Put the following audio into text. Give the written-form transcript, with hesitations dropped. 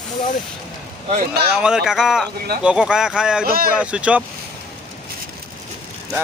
এই আমাদের কাকা কোকো কায়া খায় একদম পুরো সুইচ অফ।